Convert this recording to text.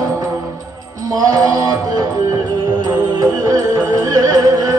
ಮಾತೆಗೆ.